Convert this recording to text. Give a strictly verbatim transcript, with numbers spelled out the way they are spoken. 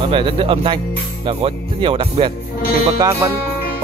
Nói về đất nước âm thanh và có rất nhiều đặc biệt, nhưng các bác vẫn.